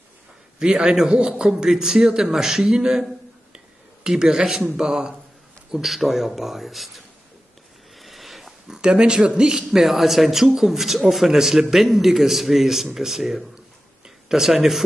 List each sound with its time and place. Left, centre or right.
0.6 s a man's voice: centre
3.5 s a sound: centre
4.7 s a man's voice: centre
8.0 s sniff: centre
8.6 s a man's voice: centre
9.7 s a man's voice: centre